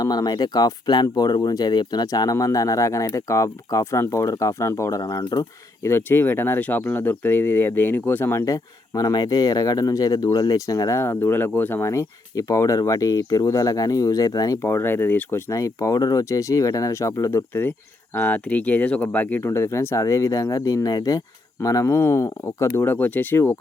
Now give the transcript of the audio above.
మనమైతే cough plan powder గురించి అయితే చెప్తున్నా. చాలా మంది అనరాకనైతే కాఫ్రాన్ పౌడర్, కాఫ్రాన్ పౌడర్ అని అంటారు. ఇది వచ్చి వెటనరీ షాపులో దొరుకుతుంది. ఇది దేనికోసం అంటే మనమైతే ఎర్రగడ్డ నుంచి అయితే దూడలు తెచ్చినాం కదా, దూడల కోసం అని ఈ పౌడర్ వాటి పెరుగుదల కానీ యూజ్ అవుతుందని పౌడర్ అయితే తీసుకొచ్చిన. ఈ పౌడర్ వచ్చేసి వెటనరీ షాప్లో దొరుకుతుంది. 3 kgs ఒక బకెట్ ఉంటుంది ఫ్రెండ్స్. అదేవిధంగా దీన్ని అయితే మనము ఒక దూడకు వచ్చేసి ఒక